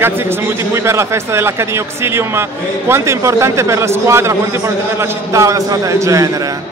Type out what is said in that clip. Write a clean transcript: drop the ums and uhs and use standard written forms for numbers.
Ragazzi che sono venuti qui per la festa dell'Academy Auxilium, quanto è importante per la squadra, quanto è importante per la città una serata del genere?